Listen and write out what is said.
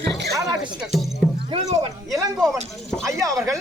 ராதாகிருஷ்ணன் இளங்கோவன் ஐயா அவர்கள்.